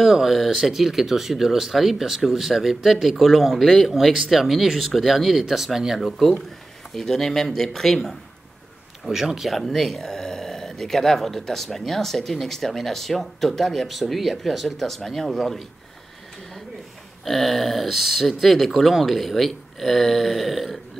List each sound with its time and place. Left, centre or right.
0.0 s speech: centre
7.0 s speech: centre
9.0 s speech: centre
17.2 s speech: centre